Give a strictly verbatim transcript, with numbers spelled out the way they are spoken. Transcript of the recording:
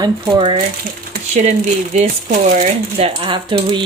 I'm poor. It shouldn't be this poor that I have to re.